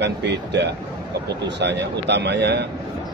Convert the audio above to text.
Kan beda keputusannya, utamanya.